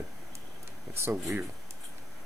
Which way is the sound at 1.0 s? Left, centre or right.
Right.